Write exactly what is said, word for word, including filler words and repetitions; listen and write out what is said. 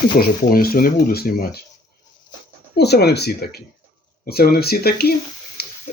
Ну, теж повністю не буду знімати. Ну, це вони всі такі. Оце вони всі такі.